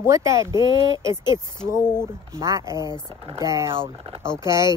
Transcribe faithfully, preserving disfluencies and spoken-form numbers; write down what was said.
What that did is it slowed my ass down, okay?